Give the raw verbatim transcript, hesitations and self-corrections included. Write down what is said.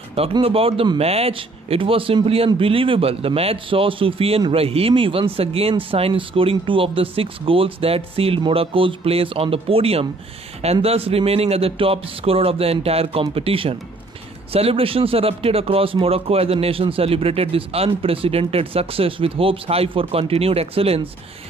Talking about the match, it was simply unbelievable. The match saw Soufiane Rahimi once again sign, scoring two of the six goals that sealed Morocco's place on the podium and thus remaining as the top scorer of the entire competition. Celebrations erupted across Morocco as the nation celebrated this unprecedented success with hopes high for continued excellence.